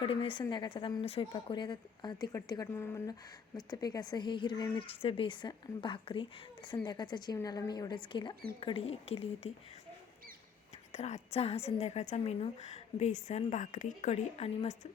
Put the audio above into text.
कढीमध्ये संध्याकाळचा आता म्हणलं स्वयंपाक करूया, तर तिखट तिखट म्हणून म्हणलं मस्तपैकी असं हे हिरव्या मिरचीचं बेसन आणि भाकरी. तर संध्याकाळच्या जेवणाला मी एवढंच केलं आणि कढी एक केली होती. तर आजचा हा संध्याकाळचा मेनू बेसन, भाकरी, कढी आणि मस्त.